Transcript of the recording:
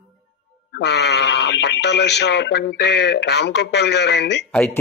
బట్టల షాప్ అంటే రామ్ గోపాల్ గారండి?